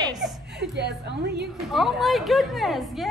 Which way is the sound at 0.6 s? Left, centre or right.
Right.